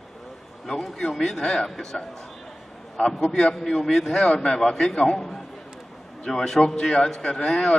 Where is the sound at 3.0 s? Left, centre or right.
Centre.